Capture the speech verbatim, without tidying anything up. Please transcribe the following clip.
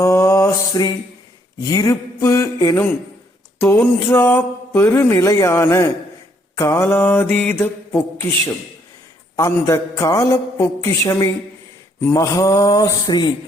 ஸ்ரீ இருப்பு எனும் தோன்றா பெருநிலையான காலாதீத பொக்கிஷம். அந்த கால பொக்கிஷமே மகாஸ்ரீ.